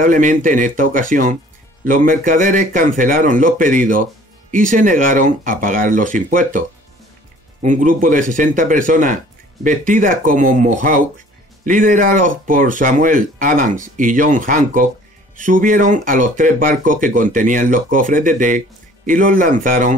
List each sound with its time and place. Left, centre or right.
0.0 s speech: right
7.6 s speech: right